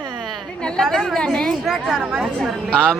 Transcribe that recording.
நல்லா தெரியுதானே? ஆமா.